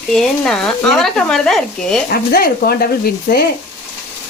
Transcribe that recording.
ஏன்னா அவரைக்காய் மாதிரி தான் இருக்கு. அப்படிதான் இருக்கும் டபுள் பீன்ஸு.